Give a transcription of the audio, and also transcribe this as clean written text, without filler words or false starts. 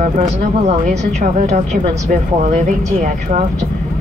Personal belongings and travel documents before leaving the aircraft.